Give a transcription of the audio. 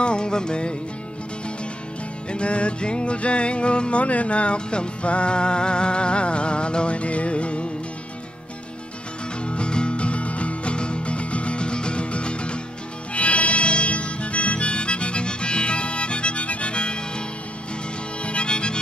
For me. In the jingle jangle morning I'll come following you.